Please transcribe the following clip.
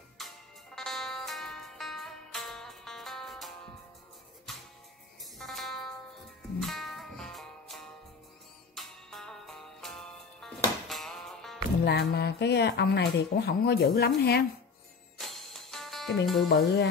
Mình làm cái ông này thì cũng không có dữ lắm ha, cái miệng bự bự.